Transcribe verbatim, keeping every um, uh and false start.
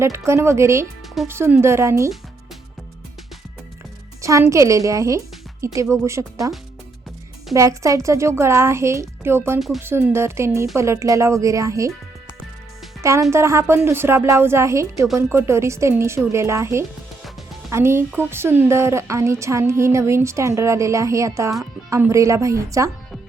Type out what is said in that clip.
लटकन वगैरे खूप सुंदर आणि छान केलेले आहे. इथे बघू शकता, बॅक साईडचा जो गळा आहे तो पण खूप सुंदर त्यांनी पलटलेला वगैरे आहे. त्यानंतर हा पण दुसरा ब्लाऊज आहे, तो पण कटोरीच त्यांनी शिवलेला आहे आणि खूप सुंदर आणि छान ही नवीन स्टँडर्ड आलेला आहे आता अम्ब्रेला बाहीचा.